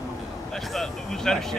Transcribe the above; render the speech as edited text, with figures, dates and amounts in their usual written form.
That's not, was that a